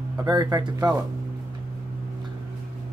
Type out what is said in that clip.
A very effective fellow.